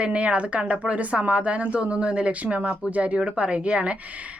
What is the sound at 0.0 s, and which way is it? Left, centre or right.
A woman's voice, right.